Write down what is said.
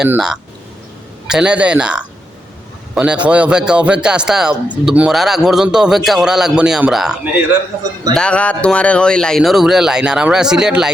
না, কেনে দেয় না? অনেক কয় অপেক্ষা, অপেক্ষা আস্তা মরার আগ পর্যন্ত অপেক্ষা করা লাগবো নি আমরা? ঢাকাত তুমারে কই লাইনর উপরে লাইন, আর আমরা সিলেট লাইন।